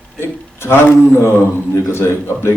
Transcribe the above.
एक छान म्हणजे कसं आहे, आपले.